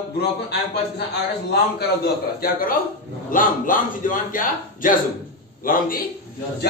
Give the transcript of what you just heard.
برونٛہہ کُن، اَمہِ پَتہٕ چھِ گژھان، اگر أسۍ لم کَرو دٲخل، کیٛاہ کَرو؟ لم۔ لم چھُ دِوان کیٛاہ؟ جزم۔ لم دی۔